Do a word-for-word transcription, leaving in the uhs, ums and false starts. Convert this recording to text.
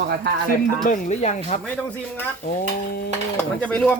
ซิมเบิ่งหรือยังครับ ไม่ต้องซิมครับ โอ้ มันจะไปรวม